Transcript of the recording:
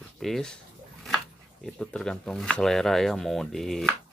Tipis. Itu tergantung selera ya, mau di.